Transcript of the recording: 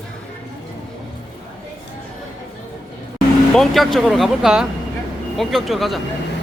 본격적으로 가볼까? 본격적으로 가자.